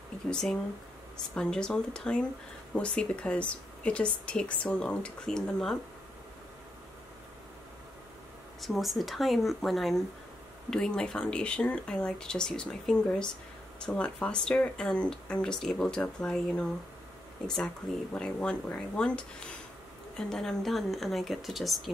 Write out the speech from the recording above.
using sponges all the time, mostly because it just takes so long to clean them up. So most of the time when I'm doing my foundation, I like to just use my fingers. It's a lot faster and I'm just able to apply, you know, exactly what I want, where I want, and then I'm done, and I get to just, you